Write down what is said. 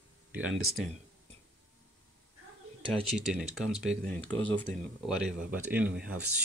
Do you understand? Touch it and it comes back, then it goes off, then whatever. But anyway, I've